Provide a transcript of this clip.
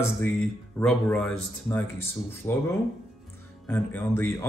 Has the rubberized Nike swoosh logo, and on the